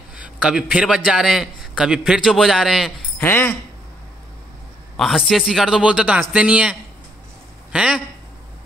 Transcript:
कभी फिर बच जा रहे हैं, कभी फिर चुप हो जा रहे हैं, हैं? और हंसी हंसी कर दो बोलते तो हंसते नहीं है, हैं?